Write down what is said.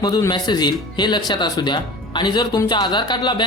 मधून मेसेज येईल, हे लक्षात असू द्या. आणि जर तुमच्या आधार कार्डला बँक